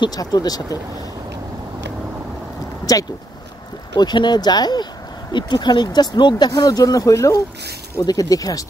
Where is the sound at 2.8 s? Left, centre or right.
Left.